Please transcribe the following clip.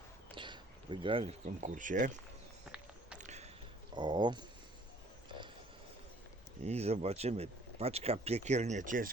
Wygrany w konkursie. O. I zobaczymy. Paczka piekielnie ciężka.